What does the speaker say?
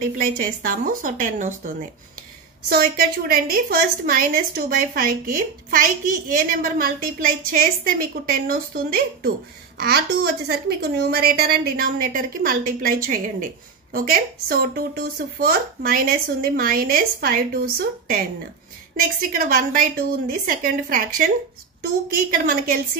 Multiply చేస్తాము. So 10 వస్తుంది. So ఇక్కడ చూడండి, ఫస్ట్ -2/5కి 5కి ఏ నెంబర్ మల్టిప్లై చేస్తే మీకు 10 వస్తుంది? 2. ఆ 2 వచ్చేసరికి మీకు న్యూమరేటర్ అండ్ డినామినేటర్కి మల్టిప్లై చేయండి. Okay, so 2 2s 4, minus ఉంది, -5 2s 10. Next ఇక్కడ 1/2 ఉంది సెకండ్ ఫ్రాక్షన్. 2కి ఇక్కడ మనకి ఎల్సీ.